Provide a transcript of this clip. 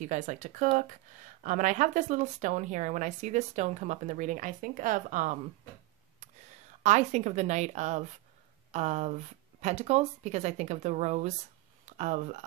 You guys like to cook. And I have this little stone here, and when I see this stone come up in the reading, I think of the Knight of Pentacles, because I think of the rose of